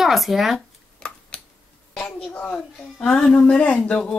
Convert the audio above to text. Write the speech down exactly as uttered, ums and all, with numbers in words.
Cose, eh? Rendi conto? Ah, non mi rendo conto.